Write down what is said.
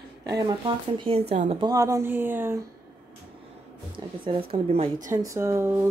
I have my pots and pans down the bottom here. Like I said, that's going to be my utensils.